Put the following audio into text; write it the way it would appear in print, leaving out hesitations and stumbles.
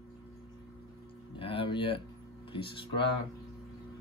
You haven't yet, please subscribe.